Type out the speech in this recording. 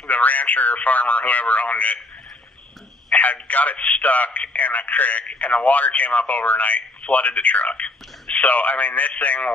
The rancher, farmer, whoever owned it, had got it stuck in a creek, and the water came up overnight, flooded the truck. So, I mean, this thing